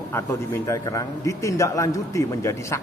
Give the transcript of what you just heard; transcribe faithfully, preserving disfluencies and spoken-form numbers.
Atau dimintai keterangan, ditindaklanjuti menjadi saksi.